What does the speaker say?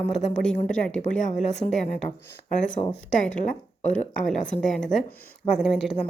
അമൃതം പൊടിയും കൊണ്ടൊരു അടിപൊളി അവലോസുണ്ടയാണ് കേട്ടോ. വളരെ സോഫ്റ്റായിട്ടുള്ള ഒരു അവലോസുണ്ടയാണിത്. അപ്പോൾ അതിന് വേണ്ടിയിട്ട്.